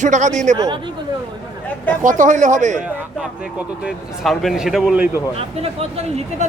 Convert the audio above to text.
টাকা দিয়ে নেবো। কত হইলে হবে? আপনি কততে ছাড়বেন সেটা বললেই তো হয়। আপনারা কত টাকা নিতে পারবেন?